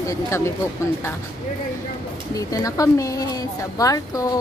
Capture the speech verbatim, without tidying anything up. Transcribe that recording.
Diyan kami pupunta. Dito na kami sa barko.